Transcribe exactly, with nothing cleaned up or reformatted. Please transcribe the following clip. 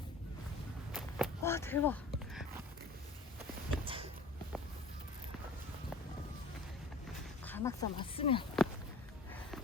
와, 대박. 관악산 왔으면.